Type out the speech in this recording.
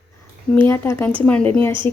मी या टाकांची मांडणी अशी.